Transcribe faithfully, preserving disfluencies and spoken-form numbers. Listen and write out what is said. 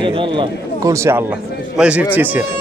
كلشي على الله، الله يجيب التيسير.